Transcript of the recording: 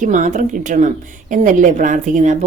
മാത്രം കിട്ടണം എന്നല്ലേ പ്രാർത്ഥിക്കുന്നത്. അപ്പോൾ.